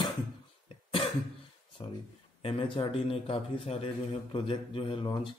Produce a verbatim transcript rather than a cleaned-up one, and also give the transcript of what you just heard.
Sorry M H R D ने काफ़ी सारे जो है प्रोजेक्ट जो है लॉन्च।